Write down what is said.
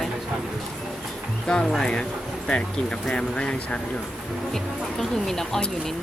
ก็อร่อยนะแต่กลิ่นกาแฟมันก็ยังชัดอยู่ ก็คือมีน้ำอ้อยอยู่นิด